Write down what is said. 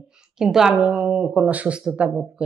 কিন্তু আমি কোনো সুস্থতা বোধ করি।